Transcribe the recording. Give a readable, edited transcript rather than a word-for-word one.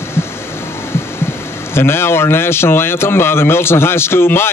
And now our national anthem by the Milton High School Mike.